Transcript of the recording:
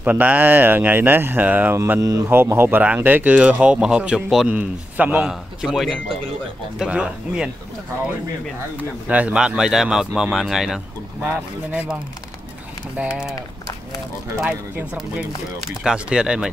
ប៉ុន្តែថ្ងៃនេះមិនហូបម្ហូបបារាំងទេគឺហូបម្ហូបជប៉ុន សាម៉ុងជាមួយនឹងទឹកជ្រក់មាន ហើយសម្បត្តិមិនដែរមកប្រហែលថ្ងៃហ្នឹង បាទមានទេបងតែប្លែកជាងស្រុកយើង អាកាសធាតុអីមិន។